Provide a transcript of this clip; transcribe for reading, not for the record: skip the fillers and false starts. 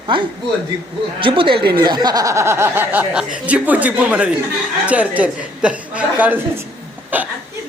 ஆ? Zip தேல்டினியா? Zip zip மனதி. சரி சரி. கடைசி.